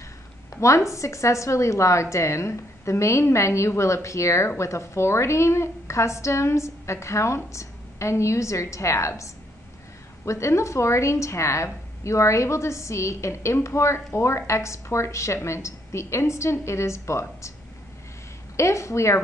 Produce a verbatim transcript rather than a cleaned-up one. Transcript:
Once successfully logged in, the main menu will appear with a forwarding, customs, account, and user tabs. Within the forwarding tab, you are able to see an import or export shipment the instant it is booked. If we are